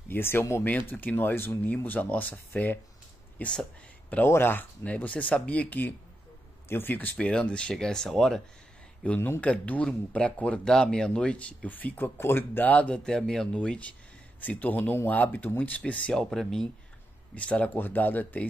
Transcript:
E esse é o momento que nós unimos a nossa fé para orar, né? Você sabia que eu fico esperando chegar essa hora? Eu nunca durmo para acordar à meia-noite, eu fico acordado até a meia-noite. Se tornou um hábito muito especial para mim estar acordado até